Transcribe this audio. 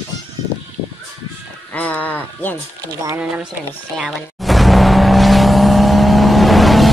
Yan, nag-ano naman sila, nagsasayawan.